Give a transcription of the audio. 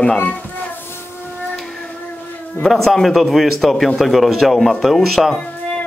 Nami. Wracamy do 25 rozdziału Mateusza.